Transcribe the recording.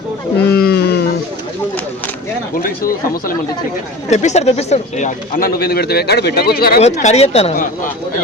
Cool drinks, సమోసాలు ఏమన్నా తెచ్చి. తెప్పిస్తాడు, తెప్పిస్తాడు. అన్న, నువ్వెందుకు పెడితే గాడు పెట్టకొచ్చు కదా. కడిగేస్తాను.